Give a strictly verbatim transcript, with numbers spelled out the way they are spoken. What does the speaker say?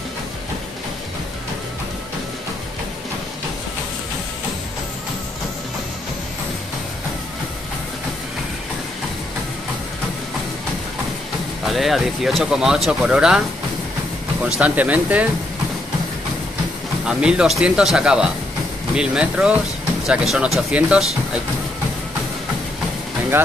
Vale, a dieciocho coma ocho por hora, constantemente. A mil doscientos acaba. mil metros, o sea que son ochocientos. Ahí. Venga.